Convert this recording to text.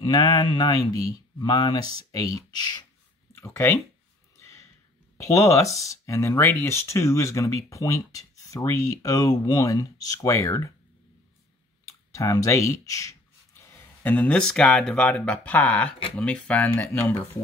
990 minus h, okay? Plus, and then radius 2 is going to be 0.301 squared times h. And then this guy divided by pi, let me find that number for